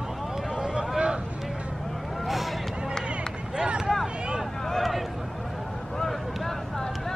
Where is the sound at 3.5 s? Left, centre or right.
Right.